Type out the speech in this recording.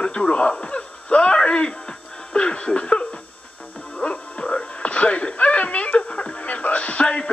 Do to her? Sorry. Save it. Save it. I didn't mean to hurt anybody. Save it.